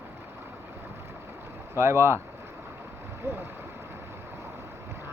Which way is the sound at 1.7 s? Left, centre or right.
Right.